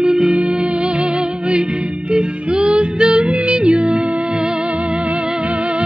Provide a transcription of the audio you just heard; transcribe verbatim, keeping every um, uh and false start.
Мной, ты создал меня.